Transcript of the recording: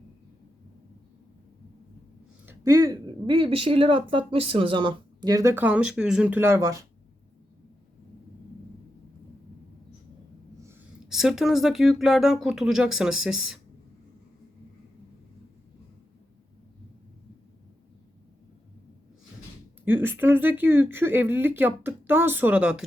Bir şeyleri atlatmışsınız ama geride kalmış bir üzüntüler var. Sırtınızdaki yüklerden kurtulacaksınız siz. Üstünüzdeki yükü evlilik yaptıktan sonra da